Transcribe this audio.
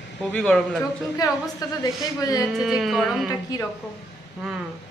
খুবই গরম লাগছে। চোখ মুখের অবস্থা তো দেখেই বোঝা যাচ্ছে যে গরমটা কি রকম।